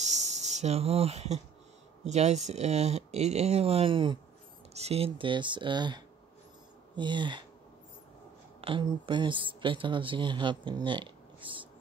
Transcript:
So, you guys, if anyone see this, yeah, I'm expecting what's gonna happen next.